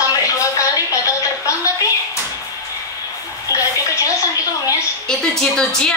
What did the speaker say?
Sampai dua kali batal terbang, tapi nggak ada kejelasan gitu loh, Miss. Itu G2G.